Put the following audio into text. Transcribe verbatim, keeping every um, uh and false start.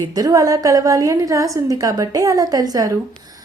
ఇద్దరు అలా కలవాలి అని రాసింది కాబట్టే అలా కలిశారు.